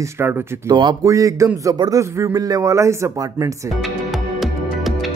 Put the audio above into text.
Start हो चुकी है। तो आपको ये एकदम जबरदस्त व्यू मिलने वाला है इस अपार्टमेंट से।